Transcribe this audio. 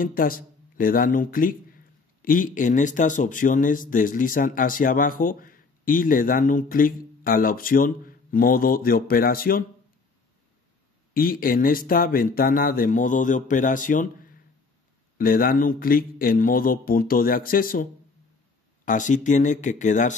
Le dan un clic y en estas opciones deslizan hacia abajo y le dan un clic a la opción modo de operación. Y en esta ventana de modo de operación le dan un clic en modo punto de acceso. Así tiene que quedar.